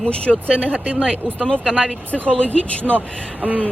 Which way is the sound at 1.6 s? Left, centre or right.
Centre.